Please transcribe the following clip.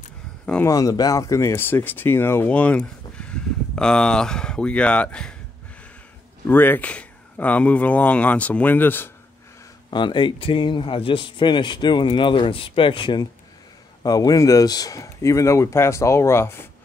I'm on the balcony of 1601. We got Rick moving along on some windows on 18. I just finished doing another inspection. Windows, even though we passed all rough.